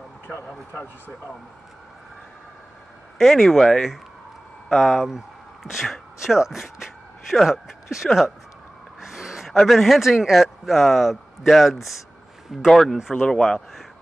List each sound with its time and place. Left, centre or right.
3.3 s a man's voice: centre